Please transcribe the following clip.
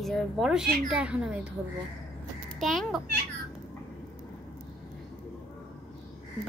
বড় শিংটা এখন আমি ধরবো। ট্যাঙ্গো।